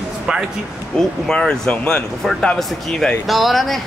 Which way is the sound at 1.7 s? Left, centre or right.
Left.